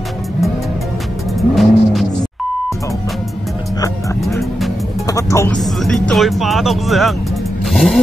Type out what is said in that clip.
他妈同时一堆发动是怎样？